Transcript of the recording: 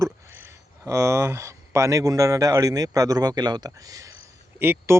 पाने गुंडाळणाऱ्या अळीने प्रादुर्भाव केला होता. एक तो.